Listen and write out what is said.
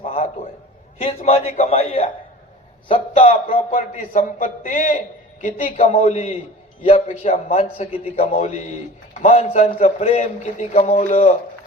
पाहतोय. हीच माझी कमाई आहे. सत्ता, प्रॉपर्टी, संपत्ती किती कमवली यापेक्षा माणसं किती कमवली, माणसांचं प्रेम किती कमवलं.